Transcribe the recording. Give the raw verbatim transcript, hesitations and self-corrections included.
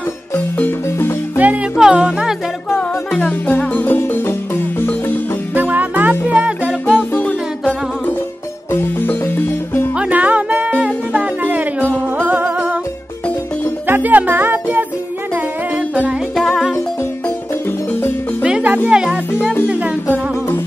Seriko ma seriko ma yontono. Na wa ma pie seriko fune tono. Ona ome mi ba na erio. Zatie ma pie si yene tono ija. Bi zatie ya si yem nigan tono.